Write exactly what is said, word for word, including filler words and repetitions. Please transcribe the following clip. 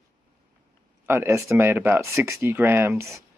I'd estimate about sixty grams.